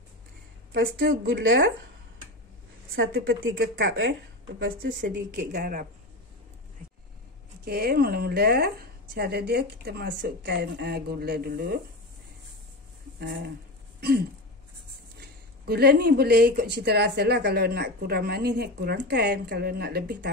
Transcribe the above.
Lepas tu gula 1/3 cup. Lepas tu sedikit garam. Okey, mula-mula cara dia kita masukkan gula dulu. Gula ni boleh ikut cita rasa lah. Kalau nak kurang manis, kurangkan. Kalau nak lebih, tambah.